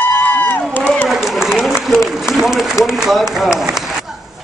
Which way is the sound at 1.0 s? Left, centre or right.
Centre.